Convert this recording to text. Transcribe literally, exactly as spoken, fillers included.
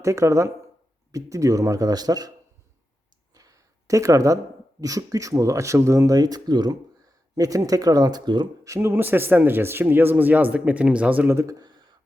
Tekrardan bitti diyorum arkadaşlar. Tekrardan düşük güç modu açıldığında tıklıyorum. Metni tekrardan tıklıyorum. Şimdi bunu seslendireceğiz. Şimdi yazımızı yazdık. Metinimizi hazırladık.